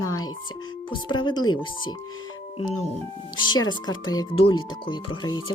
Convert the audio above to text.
По справедливості. Ну, ще раз карта як долі такої програється.